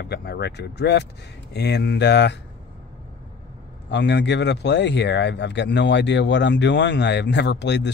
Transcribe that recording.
I've got my Retrodrift, and I'm gonna give it a play here. I've got no idea what I'm doing. I have never played this